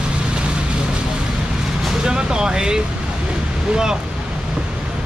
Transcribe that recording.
有啥物大虾？有无？